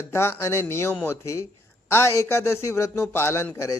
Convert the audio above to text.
શ્રદ્ધા અને નિયમોથી આ એકાદશી વ્રતનું પાલન કરે.